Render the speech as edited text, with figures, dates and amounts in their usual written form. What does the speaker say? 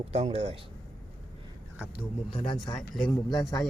ถูกต้องเลย นะครับดูมุมทางด้านซ้ายเล็งมุมด้านซ้าย